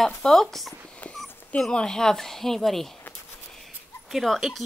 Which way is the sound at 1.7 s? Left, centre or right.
Centre.